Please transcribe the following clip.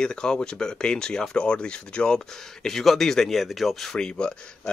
The car, which is a bit of a pain, so you have to order these for the job. If you've got these, then yeah, the job's free, but